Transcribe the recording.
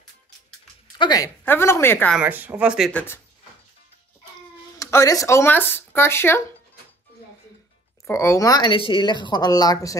Oké, hebben we nog meer kamers? Of was dit het? Oh, dit is oma's kastje. Voor oma. En hier liggen gewoon alle lakens.